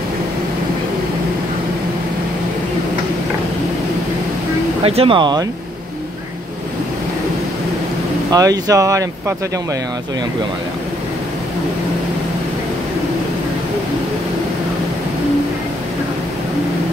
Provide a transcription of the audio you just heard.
开车门。啊，1号2.8这两门啊，数量不要买了。